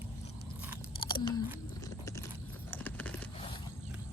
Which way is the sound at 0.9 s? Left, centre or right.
Centre.